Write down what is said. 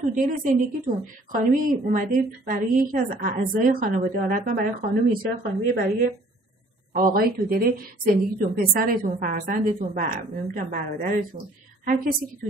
تو دل زندگیتون خانمی اومده برای یکی از اعضای خانواده، حالا برای خانمی، شاید خانمی برای آقای تو دل زندگیتون، پسرتون، فرزندتون، نمی‌دونم برادرتون، هر کسی که تو.